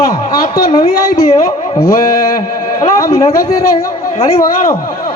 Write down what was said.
આ તો નવી આવી દે હો. ઓવે. આમ નગજે રહે ઘણી વગાડો.